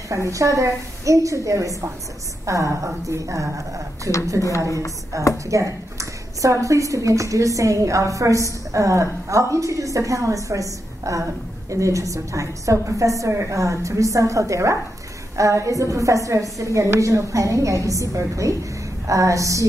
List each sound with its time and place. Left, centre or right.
0.1 s a woman's voice: right
5.4 s a woman's voice: right